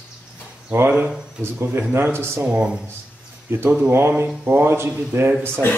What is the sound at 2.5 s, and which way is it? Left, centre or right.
Speech, centre.